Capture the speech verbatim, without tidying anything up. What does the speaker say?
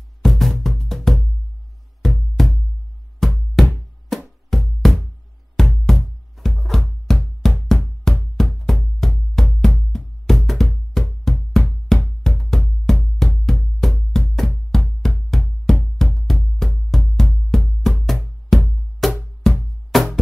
(no speech)